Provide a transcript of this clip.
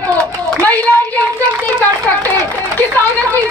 महिलाओं की इज्जत नहीं कर सकते, किसानों की।